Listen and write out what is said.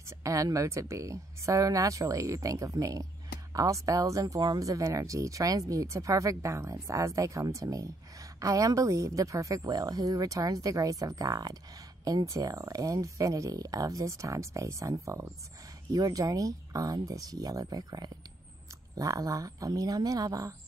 And mote it be. So naturally you think of me. All spells and forms of energy transmute to perfect balance as they come to me. I am believed the perfect will who returns the grace of God until infinity of this time space unfolds. Your journey on this yellow brick road. La Allah, Amin, Amin, Abba.